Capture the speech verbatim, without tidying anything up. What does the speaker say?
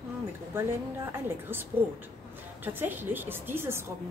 Mit Oberländer ein leckeres Brot. Tatsächlich ist dieses Roggen.